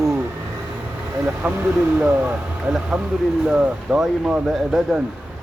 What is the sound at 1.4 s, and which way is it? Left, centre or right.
Speech, right.